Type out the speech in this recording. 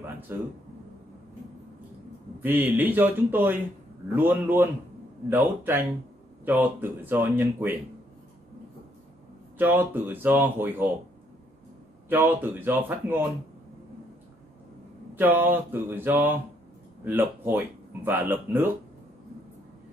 Bản xứ. Vì lý do chúng tôi luôn luôn đấu tranh cho tự do nhân quyền, cho tự do hội họp, cho tự do phát ngôn, cho tự do lập hội và lập nước.